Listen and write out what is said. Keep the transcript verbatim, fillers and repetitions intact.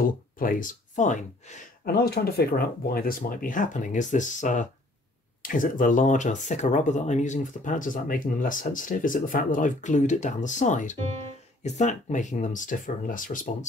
Plays fine. And I was trying to figure out why this might be happening. Is this, uh, is it the larger, thicker rubber that I'm using for the pads? Is that making them less sensitive? Is it the fact that I've glued it down the side? Is that making them stiffer and less responsive?